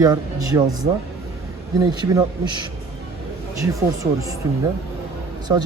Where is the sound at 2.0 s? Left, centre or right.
Centre.